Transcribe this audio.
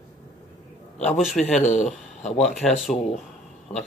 I wish we had a White Castle, like.